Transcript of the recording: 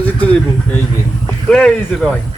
জিতে যাইব। এই যে। এই যে ভাই।